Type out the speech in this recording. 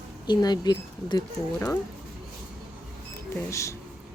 І набір декора теж.